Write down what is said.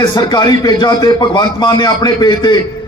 سرکاری پیجاں تے، بھگونت مان نے اپنے پیج تے۔